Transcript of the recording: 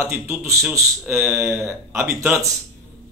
Atitude dos seus habitantes.